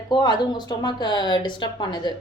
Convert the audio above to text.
இருக்கோ அது உங்கள் ஸ்டொமக்கை டிஸ்டர்ப் பண்ணுது.